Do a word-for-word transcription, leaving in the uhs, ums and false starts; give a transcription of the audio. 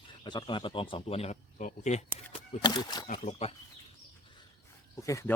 ปลาช็อตเข้ามาปลาตองสองตัวนี่นะครับก็โอเค อุ้ยอุ้ยอ่ะลงไป โอเคเดี๋ยว